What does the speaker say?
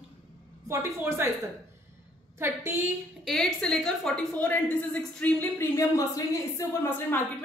44 size तक, 38 से लेकर 44 and this is extremely premium muslin। इससे ऊपर मसलिन मार्केट में।